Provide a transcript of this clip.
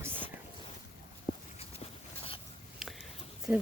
Це.